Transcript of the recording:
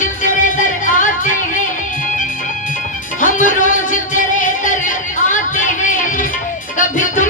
तेरे दर आते हैं, हम रोज तेरे दर आते हैं, कभी तुम।